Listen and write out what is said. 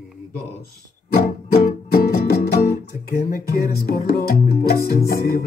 Dos. Sé que me quieres por loco y por sensible.